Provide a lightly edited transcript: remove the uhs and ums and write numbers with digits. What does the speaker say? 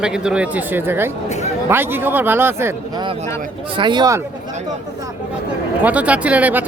আমরা কিন্তু রয়েছে সে জায়গায়। ভাই, কি খবর, ভালো আছেন? হ্যাঁ, ভালো ভাই। শাহিওয়াল কত চাচ্ছিলেন এই?